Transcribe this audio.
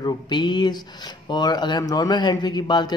Rupees. और अगर हम normal hand free की बात करें।